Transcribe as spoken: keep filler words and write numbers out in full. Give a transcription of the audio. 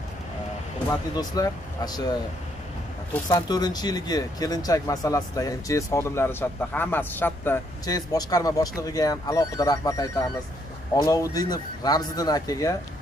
Hurmatli do'stlar, ana shu to'qson to'rtinchi yilgi kelinchak masalasida M Ch S xodimlari shatda, hammasi shatda. M Ch S boshqarma boshlig'iga ham alohida rahmat aytamiz. Olovuddinov Ramziddin akaga.